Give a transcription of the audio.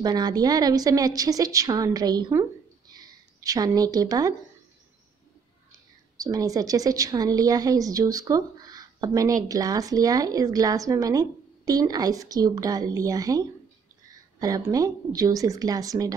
बना दिया है और अब इसे मैं अच्छे से छान रही हूँ। छानने के बाद तो मैंने इसे अच्छे से छान लिया है इस जूस को। अब मैंने एक ग्लास लिया है, इस ग्लास में मैंने 3 आइस क्यूब डाल दिया है और अब मैं जूस इस ग्लास में डाल।